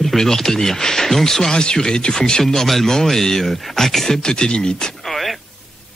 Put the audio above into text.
Je vais m'en retenir. Donc sois rassuré, tu fonctionnes normalement et accepte tes limites. Ouais.